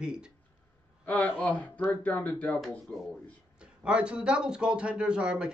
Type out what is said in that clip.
Pete. All right, well, break down the Devils goalies. All right, so the Devils goaltenders are